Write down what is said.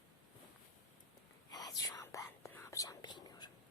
Evet, şu an ben de ne yapacağım bilmiyorum.